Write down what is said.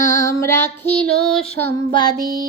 নাম রাখিল সম্বাদী।